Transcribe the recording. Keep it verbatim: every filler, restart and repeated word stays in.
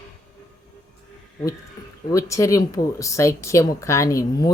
ఉచ్చరింపు శక్యము కాని.